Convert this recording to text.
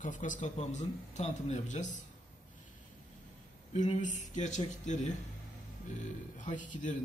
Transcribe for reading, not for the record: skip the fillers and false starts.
Kafkas kalpağımızın tanıtımını yapacağız. Ürünümüz gerçek deri, hakiki deri.